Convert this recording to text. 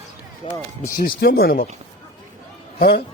Bir şey istiyor musun oynamak? He?